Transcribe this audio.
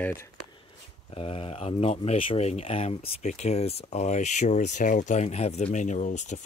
I'm not measuring amps because I sure as hell don't have the minerals to